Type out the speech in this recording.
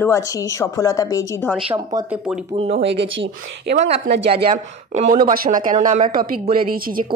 আছি, সফলতা পেয়েছি, ধন সম্পদে পরিপূর্ণ হয়ে গেছি এবং আপনার যা যা মনোবাসনা, কেননা আমরা টপিক বলে দিয়েছি যে।